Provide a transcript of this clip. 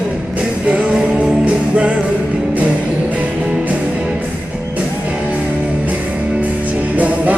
Get down on the ground. She don't.